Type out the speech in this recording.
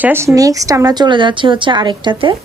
Next আমরা চলে যাচ্ছি হচ্ছে আরেকটাতে।